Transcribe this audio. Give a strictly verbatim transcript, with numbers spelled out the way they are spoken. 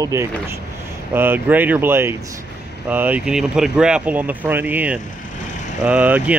Diggers, uh, grater blades. Uh, you can even put a grapple on the front end. Uh, again,